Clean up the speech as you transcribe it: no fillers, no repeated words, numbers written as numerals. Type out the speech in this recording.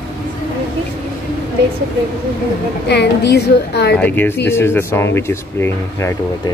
And these are I guess this is the song which is playing right over there.